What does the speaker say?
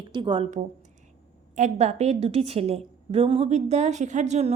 একটি গল্প। এক বাপের দুটি ছেলে ব্রহ্মবিদ্যা শেখার জন্য।